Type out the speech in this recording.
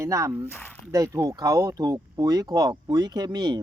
น้ำได้ถูกเขาถูกปุ๋ยคอกปุ๋ยเคมี